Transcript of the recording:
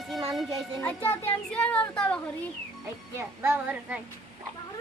মানুষ আইছে না। আচ্ছা, তে আমি চেয়ার তা করি। আচ্ছা, বাবা, তাই।